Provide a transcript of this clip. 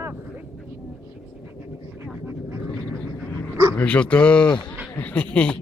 Mais j'entends.